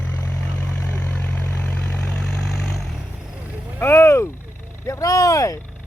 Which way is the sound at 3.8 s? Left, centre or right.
Left.